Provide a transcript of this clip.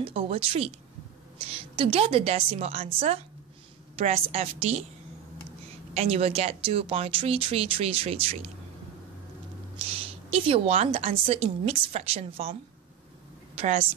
Over 3. To get the decimal answer, press FD and you will get 2.33333. If you want the answer in mixed fraction form, press